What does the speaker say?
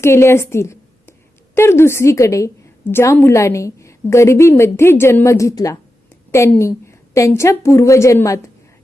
केले असतील. तर दुसरीकडे ज्या मुलाने गरिबीमध्ये जन्म घेतला, त्यांनी त्यांच्या पूर्वजन्मात.